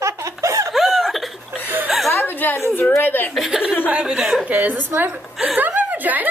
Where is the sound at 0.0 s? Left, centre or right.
Right.